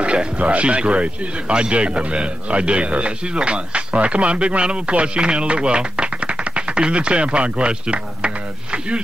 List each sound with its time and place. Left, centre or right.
0.0 s speech: centre